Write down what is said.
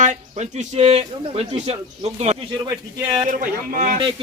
2500, 2500, 2500 रुपये, ठीक आहे रुपये.